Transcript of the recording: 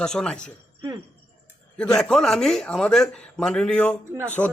প্রশাসন আইছে। কিন্তু এখন আমি আমাদের মাননীয়।